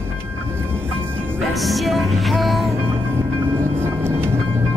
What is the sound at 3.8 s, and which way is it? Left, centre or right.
Train, right.